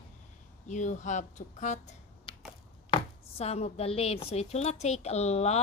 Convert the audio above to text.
You have to cut some of the leaves, so it will not take a lot.